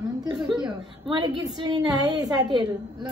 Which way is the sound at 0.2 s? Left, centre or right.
Centre.